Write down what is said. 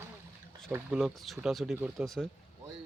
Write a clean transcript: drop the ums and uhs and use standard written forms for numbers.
সবগুলো ছুটাছুটি করতেছে।